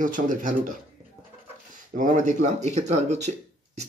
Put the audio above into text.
হচ্ছে আমাদের ভ্যালুটা। এবং আমরা দেখলাম এক্ষেত্রে আসবে হচ্ছে।